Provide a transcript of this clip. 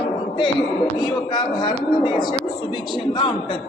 ఉంటే ఈ యొక్క భారతదేశం సుభిక్షంగా ఉంటుంది.